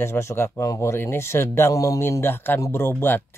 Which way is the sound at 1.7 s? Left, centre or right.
Left.